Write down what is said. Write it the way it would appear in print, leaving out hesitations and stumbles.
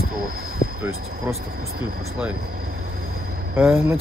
То есть просто впустую прошла. И на